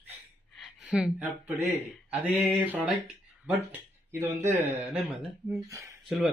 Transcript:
அப்படி அதே product, but இது வந்து என்ன அது சில்வர்.